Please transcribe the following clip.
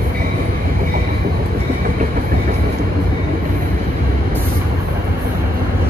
(no speech)